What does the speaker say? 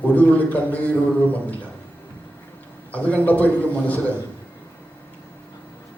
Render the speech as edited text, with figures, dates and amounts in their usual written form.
ഒരു തുള്ളി കണ്ണീര് പോലും വന്നില്ല. അത് കണ്ടപ്പോൾ എനിക്ക് മനസ്സിലായി.